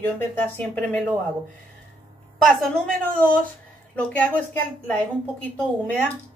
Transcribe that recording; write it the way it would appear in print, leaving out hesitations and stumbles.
Yo en verdad siempre me lo hago. Paso número 2, lo que hago es que la dejo un poquito húmeda.